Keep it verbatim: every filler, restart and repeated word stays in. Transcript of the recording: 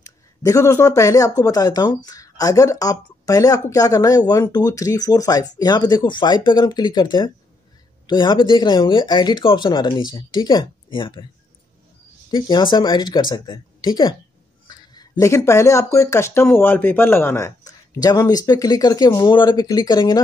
देखो दोस्तों, मैं पहले आपको बता देता हूँ, अगर आप पहले आपको क्या करना है, one two three four five, यहाँ पे देखो फाइव पे अगर हम क्लिक करते हैं तो यहाँ पे देख रहे होंगे एडिट का ऑप्शन आ रहा है नीचे, ठीक है, यहाँ पे, ठीक, यहाँ से हम एडिट कर सकते हैं, ठीक है। लेकिन पहले आपको एक कस्टम वॉलपेपर लगाना है। जब हम इस पर क्लिक करके मोर वाले पे क्लिक करेंगे ना।